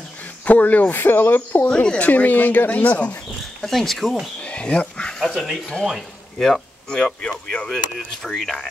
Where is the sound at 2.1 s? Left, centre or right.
Left.